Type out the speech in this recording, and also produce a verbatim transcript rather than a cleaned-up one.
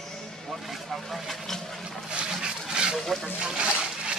What the